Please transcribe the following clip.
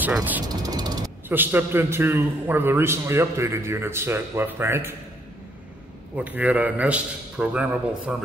Sets. Just stepped into one of the recently updated units at Left Bank, looking at a Nest programmable thermostat.